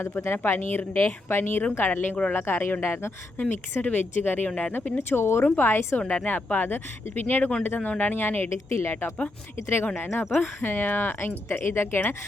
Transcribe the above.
അതുപോലെ തന്നെ പനീറും കടലയും കൂടെയുള്ള കറി ഉണ്ടായിരുന്നു. മിക്സഡ് വെജ് കറി ഉണ്ടായിരുന്നു. പിന്നെ ചോറും പായസവും ഉണ്ടായിരുന്നു. അപ്പോൾ അത് പിന്നീട് കൊണ്ടു തന്നുകൊണ്ടാണ് ഞാൻ എടുത്തില്ല കേട്ടോ. അപ്പോൾ ഇത്രയൊക്കെ ഉണ്ടായിരുന്നു. അപ്പോൾ ഇതൊക്കെയാണ്.